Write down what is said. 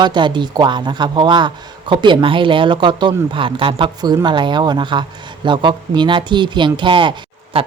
จะดีกว่านะคะ เพราะว่าเขาเปลี่ยนมาให้แล้ว แล้วก็ต้นผ่านการพักฟื้นมาแล้วนะคะ เราก็มีหน้าที่เพียงแค่ตัด